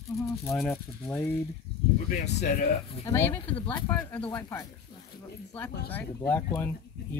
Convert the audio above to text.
Line up the blade. We're being set up. Am I aiming for the black part or the white part? The black ones, right? The black one.